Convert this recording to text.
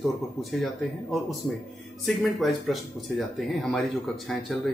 तौर पर पूछे जाते हैं और उसमें सेगमेंट वाइज प्रश्न पूछे जाते हैं। हमारी जो कक्षाएं चल रही